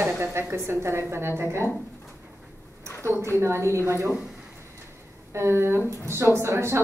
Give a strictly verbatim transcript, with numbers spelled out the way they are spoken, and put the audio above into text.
Szeretettel köszöntelek benneteket. Tóth Tímea Lili vagyok. Sokszorosan.